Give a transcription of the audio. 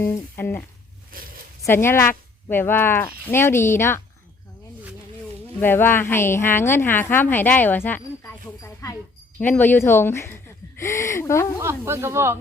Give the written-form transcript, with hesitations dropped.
อันสัญลักษณ์แบบว่าแนวดีเนาะ แบบว่าให้หาเงินหาค้ำให้ได้วะซะ เงินกายทงกายไทย เงินบ่อยู่ทง เพิ่นก็บอก